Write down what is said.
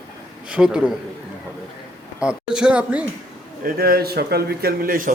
17। এরকম হবে। আচ্ছা, আপনি এটা সকাল বিকেল মিলে।